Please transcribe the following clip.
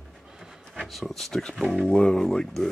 So it sticks below like